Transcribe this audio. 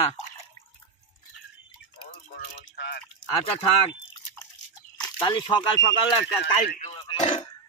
আচ্ছা থাক, তাহলে সকাল সকাল কাল।